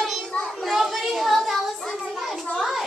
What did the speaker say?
Nobody held Allison's hand. Why?